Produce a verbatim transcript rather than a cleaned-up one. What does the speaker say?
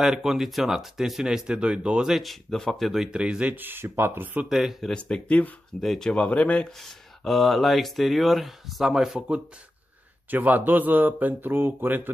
Aer condiționat. Tensiunea este două sute douăzeci, de fapt e două sute treizeci și patru sute respectiv de ceva vreme. La exterior s-a mai făcut ceva doză pentru curentul.